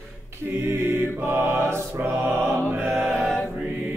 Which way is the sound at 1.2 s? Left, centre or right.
Right.